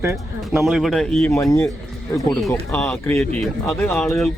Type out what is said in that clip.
നമ്മളിവിടെ ഈ മഞ്ഞ് കൊടുക്കും, ക്രിയേറ്റ് ചെയ്യും. അത് ആളുകൾക്ക്.